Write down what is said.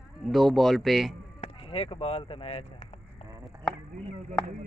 2 ball पे। एक ball ते मैच है।